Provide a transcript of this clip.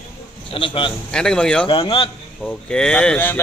Enteng banget. Enteng, Bang, ya. Banget. Oke.